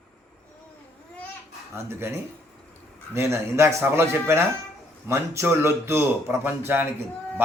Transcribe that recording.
అందుకని నేను ఇందాక సభలో చెప్పానా, మంచోళ్ళొద్దు ప్రపంచానికి.